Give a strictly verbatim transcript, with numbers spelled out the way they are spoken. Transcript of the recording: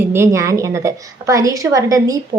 നിന്നെ ഞാൻ എന്നത്. അപ്പോൾ അനീഷ് പറഞ്ഞിട്ട് നീ.